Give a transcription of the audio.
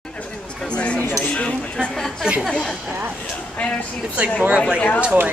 It's like more of like a toy.